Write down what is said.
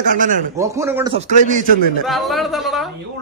കണ്ണനാണ്. ഗോകുവിനെ കൊണ്ട് സബ്സ്ക്രൈബ് ചെയ്യിച്ചെന്ന് തന്നെ.